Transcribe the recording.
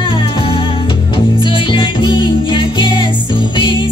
Soy la niña que subiste.